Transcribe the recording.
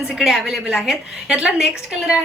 इकडे अवेलेबल आहेत. यातला नेक्स्ट कलर आहे.